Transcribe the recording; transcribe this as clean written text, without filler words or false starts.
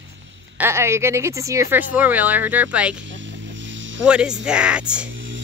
Uh-oh, you're gonna get to see your first four-wheeler or dirt bike. What is that?